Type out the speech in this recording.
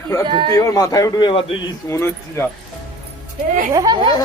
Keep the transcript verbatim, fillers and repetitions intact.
ধুতি এবার মাথায় উঠবে, এবার দেখিস মনে হচ্ছে যা।